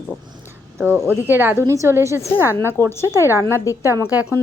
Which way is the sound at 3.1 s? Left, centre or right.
Right.